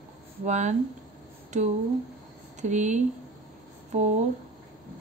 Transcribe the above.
1 2 3 4।